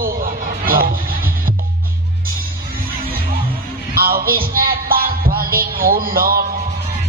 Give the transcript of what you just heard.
Awis ngetan bali ngulon.